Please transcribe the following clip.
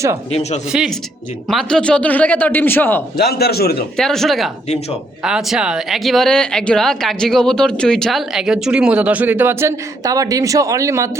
ডিম সহ। ফিক্সড? জি। মাত্র 1400 টাকা, তাও ডিম সহ। যান, 1300 করে দিলাম। 1300 টাকা। ডিম সহ। আচ্ছা, একেবারে একজোড়া কাগজি কবুতর চুইঠাল, একেবারে চুরি মোজা দর্শক দেখতে পাচ্ছেন, তা আবার ডিম সহ অনলি মাত্র।